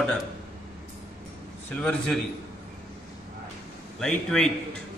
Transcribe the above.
Silver zari, light weight.